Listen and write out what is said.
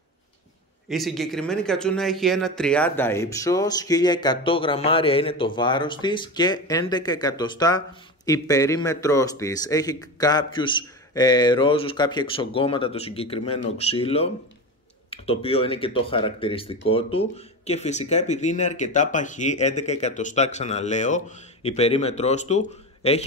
Η συγκεκριμένη κατσούνα έχει 1,30 ύψος, 1100 γραμμάρια είναι το βάρος της και 11 εκατοστά η περίμετρός της. Έχει κάποιους ρόζους, κάποια εξογκώματα το συγκεκριμένο ξύλο, το οποίο είναι και το χαρακτηριστικό του, και φυσικά επειδή είναι αρκετά παχύ, 11 εκατοστά ξαναλέω, η περίμετρός του, έχει